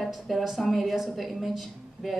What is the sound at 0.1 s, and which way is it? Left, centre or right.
A woman's voice, centre.